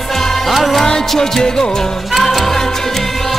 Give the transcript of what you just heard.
Al rancho llegó.